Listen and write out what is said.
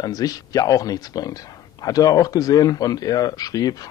An sich ja auch nichts bringt. Hat er auch gesehen und er schrieb: